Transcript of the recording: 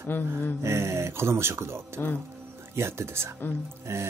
子ども食堂っていうのをやっててさ、